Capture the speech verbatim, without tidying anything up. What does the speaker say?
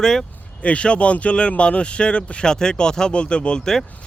এসব অঞ্চলের মানুষের সাথে কথা বলতে বলতে।